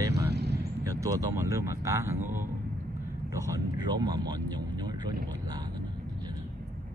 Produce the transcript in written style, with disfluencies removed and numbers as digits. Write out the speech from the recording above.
Mà giờ tua tao mà lươn mà cá hàng ô đó họ rố mà mòn nhung nhớ rố nhung lá đó.